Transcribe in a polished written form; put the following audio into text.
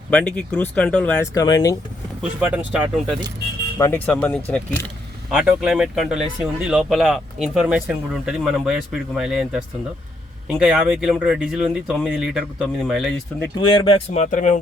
బండికి cruise control, voice commanding, push button start ఉంటుంది. బండికి సంబంధించిన key, auto climate control AC ఉంది. లోపల ఇన్ఫర్మేషన్ కూడా ఉంటుంది, మనం పోయే స్పీడ్కు మైలేజ్ ఎంత వస్తుందో. ఇంకా 50 కిలోమీటర్ డీజిల్ ఉంది. 9 లీటర్కు 9 మైలేజ్ ఇస్తుంది. 2 ఎయిర్ బ్యాగ్స్ మాత్రమే.